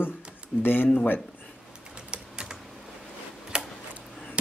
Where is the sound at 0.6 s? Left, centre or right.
Left.